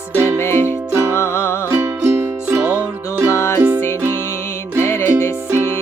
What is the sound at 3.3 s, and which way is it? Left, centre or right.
Music, left.